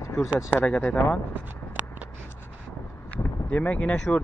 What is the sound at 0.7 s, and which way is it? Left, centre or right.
Speech, centre.